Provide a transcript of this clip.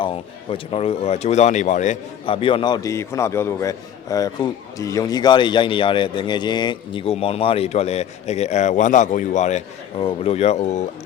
အောင်ဟိုကျွန်တော်တို့ဟိုစူးစမ်းနေပါတယ်။ပြီးတော့နောက်ဒီခုနပြောသလိုပဲအခုဒီယုံကြီးကားတွေရိုက်နေရတဲ့သူငယ်ချင်းညီကိုမောင်နှမတွေအတွက်လည်းတကယ်ဝမ်းသာဂုဏ်ယူပါတယ်။ဟိုဘယ်လိုပြောဟို။